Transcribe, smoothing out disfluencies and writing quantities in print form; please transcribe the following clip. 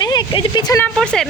এই যে পিছনে আম পড়ছে।